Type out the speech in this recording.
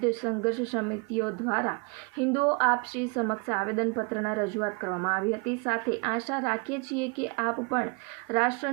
સંઘર્ષ સમિતિઓ દ્વારા હિન્દુઓ આપ શ્રી સમક્ષ આવેદનપત્રના રજૂઆત કરવામાં આવી હતી. સાથે આશા રાખીએ છીએ કે આપ પણ રાષ્ટ્ર.